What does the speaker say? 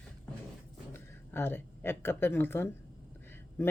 আর 1 কাপের মতন।